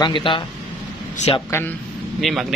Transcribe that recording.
Sekarang kita siapkan ini magnet.